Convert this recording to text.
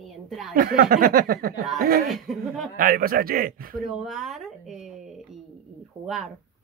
Entrá. Dale. Dale, pasá, che. Probar y jugar.